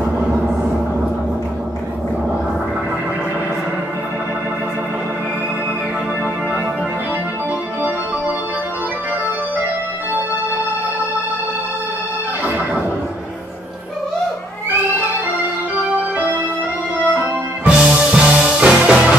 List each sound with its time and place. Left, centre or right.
17.6 s music: centre